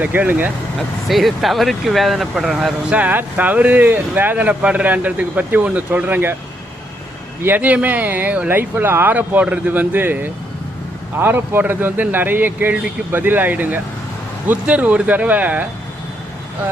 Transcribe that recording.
கேளுங்க. செய்த தவறுக்கு வேதனைப்படுறேன். சார், தவறு வேதனைப்படுறன்றதுக்கு பற்றி ஒன்று சொல்கிறேங்க. எதையுமே லைஃப்பில் ஆற போடுறது வந்து நிறைய கேள்விக்கு பதில் ஆயிடுங்க. புத்தர் ஒரு தடவை.